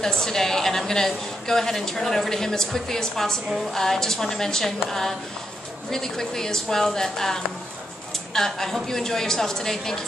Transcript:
Us today, and I'm going to go ahead and turn it over to him as quickly as possible. I just want to mention really quickly as well that I hope you enjoy yourself today. Thank you.